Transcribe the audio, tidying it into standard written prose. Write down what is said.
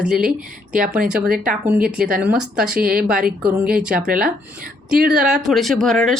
भाजलेले ते आपण याच्यामध्ये टाकून घेतलेत आणि मस्त असे हे बारीक करून घ्यायचे आपल्याला. तीळ जरा थोडेसे भरड.